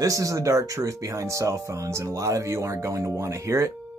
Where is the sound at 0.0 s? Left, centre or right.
Right.